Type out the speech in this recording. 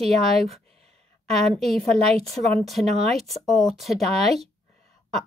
Either later on tonight or today.